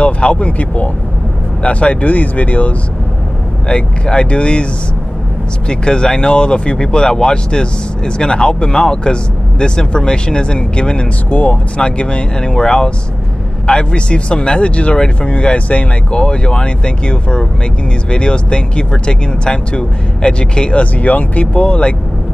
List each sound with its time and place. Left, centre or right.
0.0 s speech: left
3.6 s speech: left
5.7 s speech: left
11.2 s speech: left
11.7 s speech: left
20.8 s speech: left